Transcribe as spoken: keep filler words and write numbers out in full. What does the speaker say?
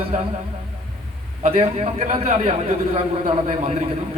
ആണ്. അദ്ദേഹം നമുക്കെല്ലാവർക്കും അറിയാം, മധ്യ തിരുവിതാംകൂറിലാണ് അദ്ദേഹം വന്നിരിക്കുന്നത്.